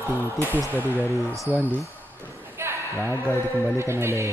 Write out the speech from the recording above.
Tipis tadi dari Suwandi gagal dikembalikan oleh